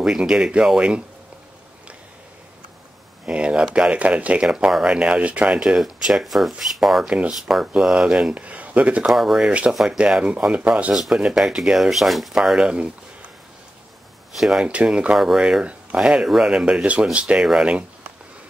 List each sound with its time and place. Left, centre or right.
0.0 s speech: centre
3.3 s speech: centre
5.6 s speech: centre
7.1 s speech: centre
9.1 s speech: centre; by 11.0 s right
11.0 s speech: centre
12.6 s speech: centre
14.3 s speech: centre
14.6 s speech: centre